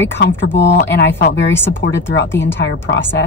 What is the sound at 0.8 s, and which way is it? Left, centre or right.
Speech, left.